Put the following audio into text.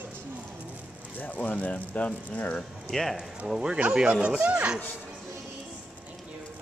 That one down there. Yeah, well, we're going to be on the lookout. Just.